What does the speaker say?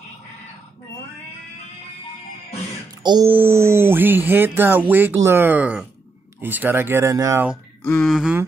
Oh, he hit that Wiggler. He's gotta get it now. Mm-hmm.